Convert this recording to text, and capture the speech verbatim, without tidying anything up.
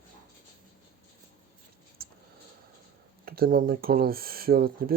Tutaj mamy kolor fiolet niebieski.